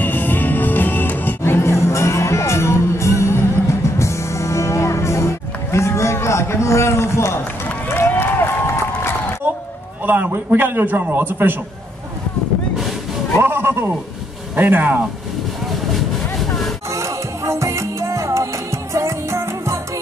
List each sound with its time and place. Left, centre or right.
0.0 s music: left
7.9 s run: left
10.0 s a man's voice: right
13.4 s speech: right
14.5 s a man's voice: right
15.9 s vehicle: centre
16.9 s music: right